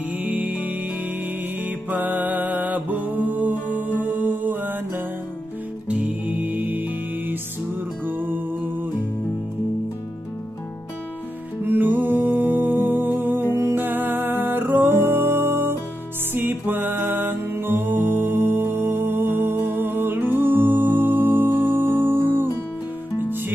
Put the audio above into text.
Dipaboa na di surgo i. Nunga ro Sipangolu.